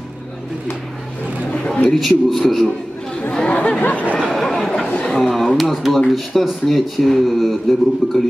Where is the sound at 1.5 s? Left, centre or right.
Left.